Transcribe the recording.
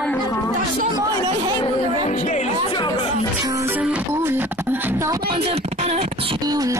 That's not mine. I hate One Direction. Daily Struggle. Because I'm ooh, no one's ever gonna hurt you.